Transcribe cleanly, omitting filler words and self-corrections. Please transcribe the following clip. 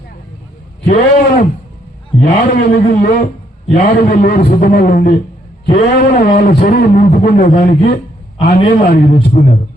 కేవలం ఏడ వెలుగుల్లో ఏడ వెల్లూరు సుద్దమల్లు ఉంది, కేవలం వాళ్ళ చెరువులు నింపుకునే దానికి ఆ నీళ్లు ఆడికి తెచ్చుకున్నారు.